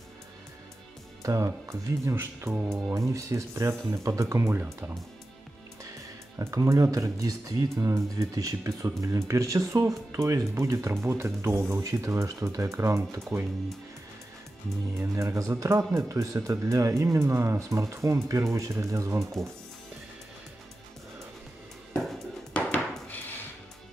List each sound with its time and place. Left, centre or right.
1.2 s speech: right
2.1 s speech: right
6.3 s speech: right
15.0 s speech: right
21.9 s a sound: centre